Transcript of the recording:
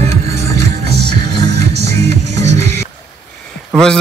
Возле.